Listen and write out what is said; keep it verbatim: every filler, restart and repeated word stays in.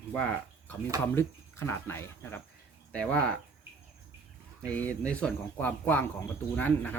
ว่าเขามีความลึกขนาดไหนนะครับ แต่ว่า ในในส่วนของความกว้างของประตูนั้นนะครับ